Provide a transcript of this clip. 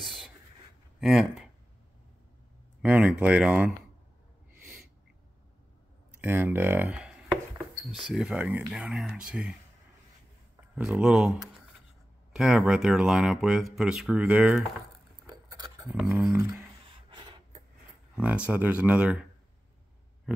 Amp mounting plate on, and let's see if I can get down here and see. There's a little tab right there to line up with. Put a screw there, and then on that side there's another.